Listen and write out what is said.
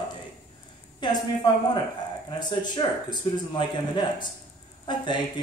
date. He asked me if I want a pack, and I said sure, because who doesn't like M&Ms? I thanked him.